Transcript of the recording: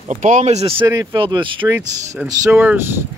A poem is a city filled with streets and sewers.